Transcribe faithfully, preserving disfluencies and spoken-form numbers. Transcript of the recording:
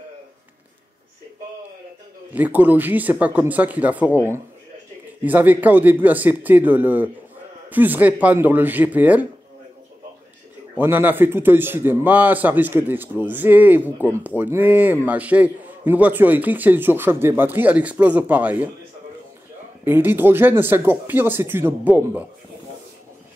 L'écologie, c'est pas comme ça qu'ils la feront. Hein. Ils avaient qu'à au début accepter le, le plus répandre le G P L. On en a fait tout un cinéma, ça risque d'exploser, vous comprenez, machin. Une voiture électrique, si elle surchauffe des batteries, elle explose pareil. Hein. Et l'hydrogène, c'est encore pire, c'est une bombe.